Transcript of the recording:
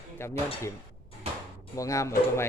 จับโยนถิ่ม บ่งามเหมือนสมั